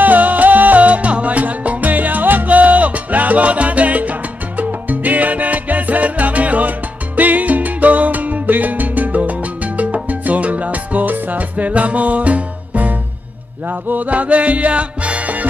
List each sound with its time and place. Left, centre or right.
0.0 s music: right